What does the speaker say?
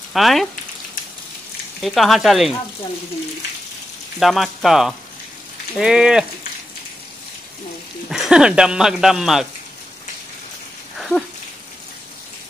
आए ये कहाँ चली? डमक्का ए डमक डमक।